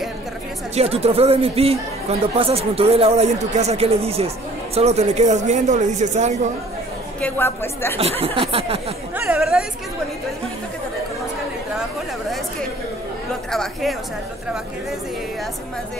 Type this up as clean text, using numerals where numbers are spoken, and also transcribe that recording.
¿Te refieres al Sí, a tu trofeo de MVP, cuando pasas junto de él ahora ahí en tu casa, ¿qué le dices? ¿Solo te le quedas viendo? ¿Le dices algo? Qué guapo está. No, la verdad es que es bonito que te reconozcan el trabajo. La verdad es que lo trabajé, o sea, lo trabajé desde hace más de